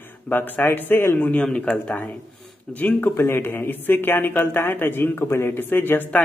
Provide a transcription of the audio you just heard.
Bauxite से aluminium निकलता है। जिंक प्लेट है, इससे क्या निकलता है? तो जिंक प्लेट से जस्ता।